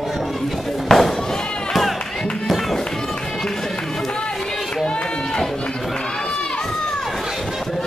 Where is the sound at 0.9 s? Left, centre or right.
Centre.